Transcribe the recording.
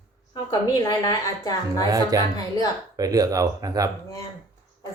เขาก็มีหลายๆอาจารย์หลายสำนักให้เลือก ไปเลือกเอานะครับ แม่น